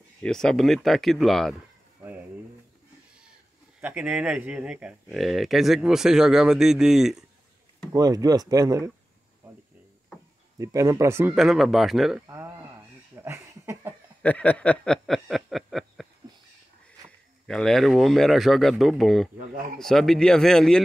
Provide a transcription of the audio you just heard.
E o sabonete tá aqui do lado. Olha aí. Tá que nem energia, né, cara? É, quer dizer que você jogava com as duas pernas, né? Pode crer. De perna pra cima e perna pra baixo, né? Ah, Galera, o homem era jogador bom. Só dia vem ali, ele.